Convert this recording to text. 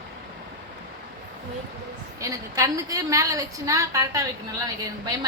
எனக்கு கண்ணுக்கு மேலே வச்சுனா கரெக்டாக வைக்கணும், எல்லாம் வைக்க எனக்கு பயமா.